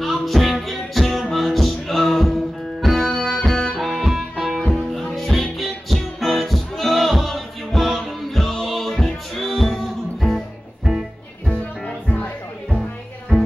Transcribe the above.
I'm drinking too much love. I'm drinking too much love. If you want to know the truth.